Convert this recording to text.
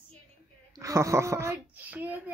No,